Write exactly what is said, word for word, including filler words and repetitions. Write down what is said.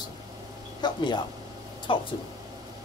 Help me out. Talk to me.